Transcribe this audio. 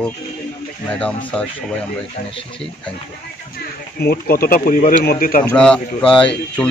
Madam, sir সবাই আমরা এখানে এসেছি। Thank you. মোট কতটা পরিবারের মধ্যে আমরা প্রায় 40।